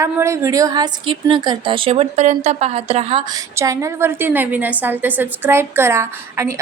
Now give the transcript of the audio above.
त्यामुळे व्हिडिओ हा स्किप न करता शेवटपर्यंत पाहत राहा. चॅनलवरती नवीन असाल तर सबस्क्राईब करा आणि.